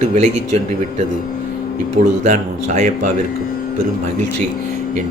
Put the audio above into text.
விலகிச் சென்று விட்டது. இப்பொழுதுதான் உன் சாயப்பாவிற்கு பெரும் மகிழ்ச்சி. என்